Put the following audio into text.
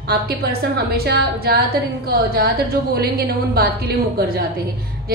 आपके पर्सन हमेशा ज़्यादातर जो बोलेंगे ना उन बात के लिए मुकर जाते हैं।